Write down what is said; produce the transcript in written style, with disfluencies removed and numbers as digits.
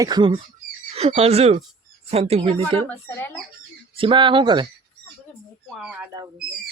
હજુ શાંતિ ભૂલી કે સીમા શું કરે?